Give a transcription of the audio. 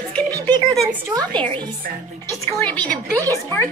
It's gonna be bigger than strawberries. It's going to be the biggest birthday.